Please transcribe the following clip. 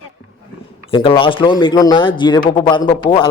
ఇంకా లాస్ట్లో మిగిలిన జీడిపప్పు, బాదం పప్పు.